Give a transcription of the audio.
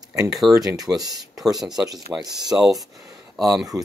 encouraging to a person such as myself, who